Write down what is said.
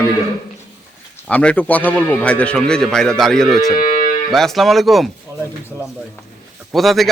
আমরা একটু কথা বলবো ভাইদের সঙ্গে, যে ভাইরা দাঁড়িয়ে রয়েছেন। ভাই আসসালামু আলাইকুম। ওয়ালাইকুম সালাম ভাই। কোথা থেকে?